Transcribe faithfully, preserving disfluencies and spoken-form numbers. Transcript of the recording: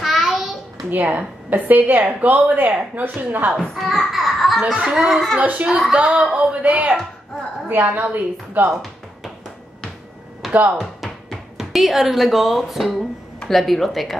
Hi. Yeah, but stay there. Go over there. No shoes in the house. No shoes. No shoes. Go over there. Ziana, leave. Go. Go. We are gonna go to la biblioteca.